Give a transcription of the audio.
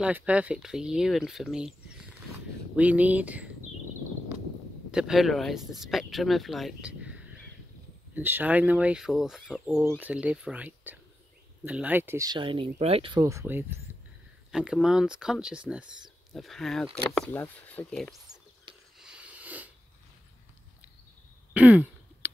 Life perfect for you and for me. We need to polarize the spectrum of light and shine the way forth for all to live right. The light is shining bright forthwith and commands consciousness of how God's love forgives.